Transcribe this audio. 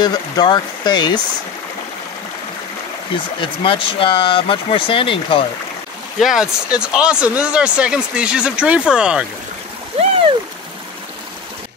Dark face. It's much more sandy in color. Yeah, it's awesome. This is our second species of tree frog. Woo!